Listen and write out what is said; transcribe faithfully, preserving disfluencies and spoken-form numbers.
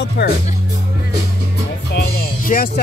Help her. I follow. She has to.